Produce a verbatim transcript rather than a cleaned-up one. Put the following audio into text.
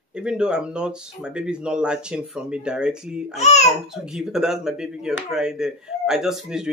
Even though I'm not, my baby is not latching from me directly, I pump to give her. That's my baby girl crying there. I just finished doing.